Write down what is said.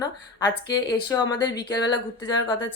আজকে এসেও আমাদের বিকেলবেলা ঘুরতে যাওয়ার কথা।